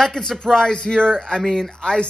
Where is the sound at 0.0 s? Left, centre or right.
Centre.